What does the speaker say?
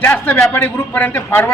जास्त व्यापारी ग्रुपपर्यंत फॉरवर्ड.